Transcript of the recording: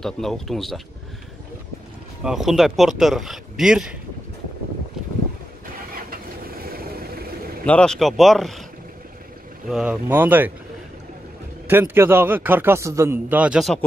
Атат, мына уктуңуздар. Hyundai Porter 1, нарашка бар, мындай тентке дагы каркасы дагы жасап.